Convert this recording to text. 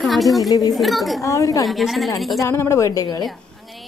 ആദ്യം വലിയ പീസ് കിട്ടും, ആ ഒരു കൺഫ്യൂഷനിലാണ്. ഇതാണ് നമ്മുടെ ബർത്ത്ഡേ ഗേൾ.